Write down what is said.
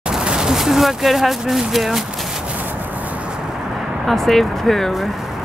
This is what good husbands do. I'll save the poo.